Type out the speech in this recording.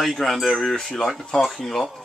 Playground area, if you like, the parking lot.